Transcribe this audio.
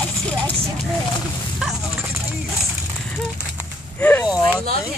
Two extra. Oh, I love him.